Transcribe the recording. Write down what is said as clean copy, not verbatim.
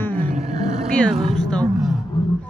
Первый устал.